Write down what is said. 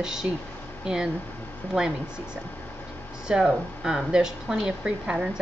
Sheep in lambing season. So there's plenty of free patterns.